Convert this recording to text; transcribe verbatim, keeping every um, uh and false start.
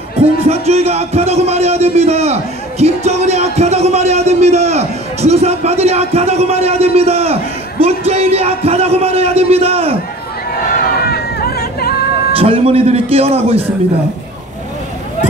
공산주의가 악하다고 말해야 됩니다. 김정은이 악하다고 말해야 됩니다. 주사파들이 악하다고 말해야 됩니다. 문재인이 악하다고 말해야 됩니다. 젊은이들이 깨어나고 있습니다.